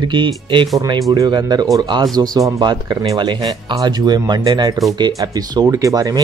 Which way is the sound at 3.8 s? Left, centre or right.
Right.